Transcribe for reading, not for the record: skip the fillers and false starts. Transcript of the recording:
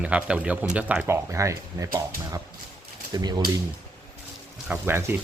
นะครับ แต่เดี๋ยวผมจะใส่ปลอกไปให้ในปลอกนะครับ จะมี O-ring นะครับแหวน